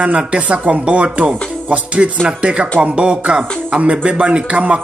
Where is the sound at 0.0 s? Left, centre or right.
Right.